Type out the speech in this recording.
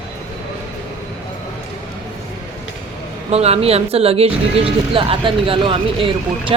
मग आम्ही आमचं लगेज गिगेज घेतलं. आता निघालो आम्ही एअरपोर्टच्या.